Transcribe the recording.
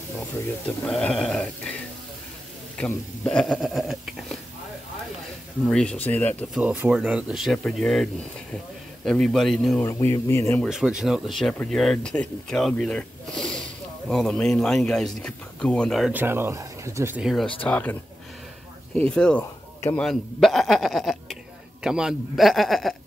Don't forget the back. Come back. Maurice will say that to Phil Fortnum at the Shepherd Yard. And everybody knew when me and him were switching out the Shepherd Yard in Calgary there. All the main line guys go onto our channel just to hear us talking. Hey Phil, come on back. Come on back.